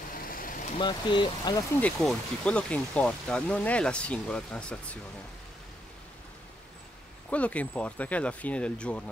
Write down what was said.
Ma che alla fin dei conti quello che importa non è la singola transazione. Quello che importa è che alla fine del giorno,